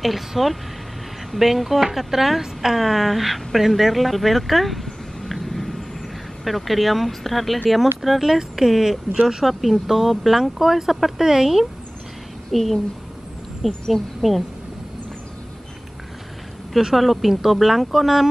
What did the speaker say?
El sol. Vengo acá atrás a prender la alberca, pero quería mostrarles que Joshua pintó blanco esa parte de ahí. Y sí, miren, Joshua lo pintó blanco nada más.